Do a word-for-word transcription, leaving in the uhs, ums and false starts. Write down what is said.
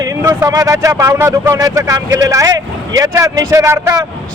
हिंदू समाजाच्या भावना दुखवण्याचं काम केलेलं आहे. याच्या निषेधार्थ.